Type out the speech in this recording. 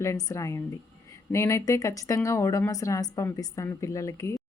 Complaints రాయండి. నేనైతే ఖచ్చితంగా ఓడోమస్ రాసి పంపిస్తాను పిల్లలకి.